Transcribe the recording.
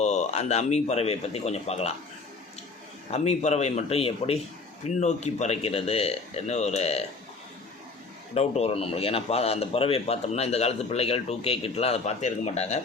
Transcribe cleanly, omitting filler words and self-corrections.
அந்த அம்மிங் பறவையை பற்றி கொஞ்சம் பார்க்கலாம். அம்மிங் பறவை மட்டும் எப்படி பின்னோக்கி பறக்கிறது என்ன ஒரு டவுட் வரும் நம்மளுக்கு. ஏன்னா அந்த பறவையை பார்த்தோம்னா இந்த காலத்து பிள்ளைகள் 2K கிட்டலாம் அதை பார்த்தே இருக்க மாட்டாங்க.